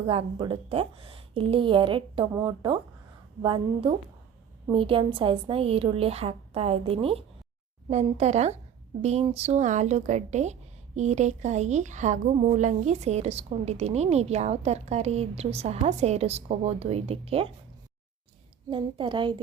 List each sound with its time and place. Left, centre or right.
0.1 s speech: right
18.7 s speech: right